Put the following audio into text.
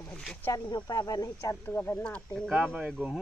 भैया, चलियो पे अब नहीं चल तू अब नाते। का बा, गोहूँ?